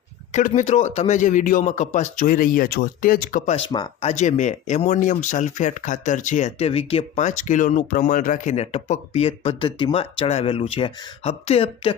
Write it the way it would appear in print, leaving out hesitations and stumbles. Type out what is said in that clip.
ખેડૂત મિત્રો, તમે જે વિડીયોમાં કપાસ જોઈ રહ્યા છો તે જ કપાસમાં આજે મેં એમોનિયમ સલ્ફેટ ખાતર છે તે વીઘે 5 કિલોનું પ્રમાણ રાખીને ટપક પિયત પદ્ધતિમાં ચડાવેલું છે. હપ્તે હપ્તે.